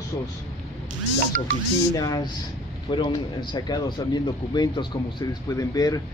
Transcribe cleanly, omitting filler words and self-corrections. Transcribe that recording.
Las oficinas, fueron sacados también documentos, como ustedes pueden ver.